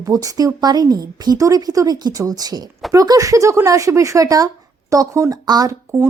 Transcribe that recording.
বুঝতেও পারেনি ভিতরে ভিতরে কি চলছে। প্রকাশ্যে যখন আসে বিষয়টা, তখন আর কোন।